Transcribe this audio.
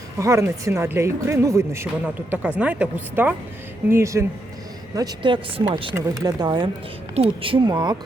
Гарна ціна для ікри. Ну, видно, що вона тут така, знаєте, густа, ніжин. Начебто як смачно виглядає. Тут чумак.